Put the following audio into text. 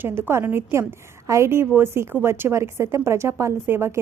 అనునిత్యం ఐడీఓసీకు వచ్చే వారికి సైతం ప్రజాపాలన సేవా.